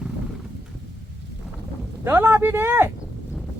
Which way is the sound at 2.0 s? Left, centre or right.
Right.